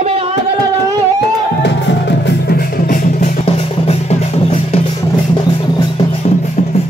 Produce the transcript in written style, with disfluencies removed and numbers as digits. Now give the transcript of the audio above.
में आग लगाओ।